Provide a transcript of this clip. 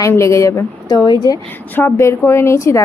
লেগে যাবে। তো ওই যে সব বের করে নিয়েছি।